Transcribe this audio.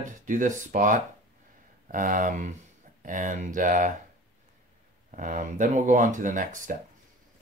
Do this spot, and then we'll go on to the next step.